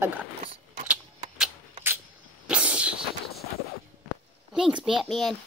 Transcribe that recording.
I got this. Thanks, Batman.